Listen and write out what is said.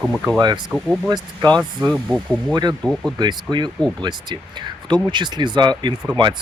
Миколаївську область та з боку моря до Одеської області. В тому числі, за інформацією.